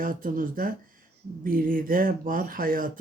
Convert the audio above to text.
Hayatımızda biri de var hayatı.